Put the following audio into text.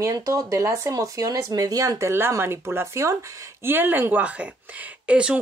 De las emociones mediante la manipulación y el lenguaje. Es un